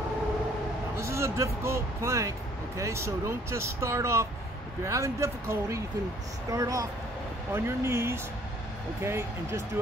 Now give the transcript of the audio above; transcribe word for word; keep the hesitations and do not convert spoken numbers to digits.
Now this is a difficult plank, okay, so don't just start off. If you're having difficulty, you can start off on your knees, okay, and just do